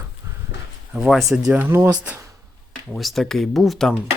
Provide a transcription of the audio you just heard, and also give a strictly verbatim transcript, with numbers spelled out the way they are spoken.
Вася Діагност. Ось такий був там.